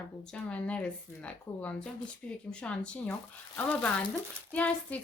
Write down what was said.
Bulacağım ve neresinde kullanacağım hiçbir fikrim şu an için yok. Ama beğendim. Diğer stick